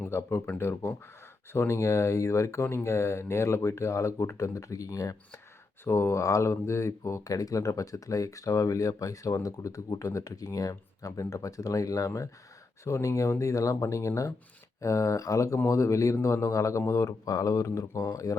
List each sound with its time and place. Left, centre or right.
0.0 s speech: left
1.5 s speech: left
5.8 s speech: left
15.5 s speech: left